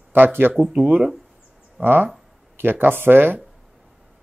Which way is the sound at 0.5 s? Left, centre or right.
Centre.